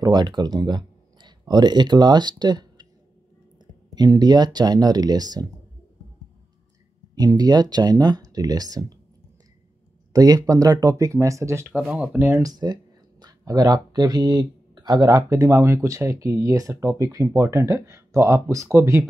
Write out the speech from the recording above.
Provide कर दूंगा। और एक last India China relation, India China relation. तो ये 15 टॉपिक मैं सजेस्ट कर रहा हूँ अपने एंड से। अगर आपके दिमाग में कुछ है कि ये सब टॉपिक भी इम्पोर्टेंट है तो आप उसको भी।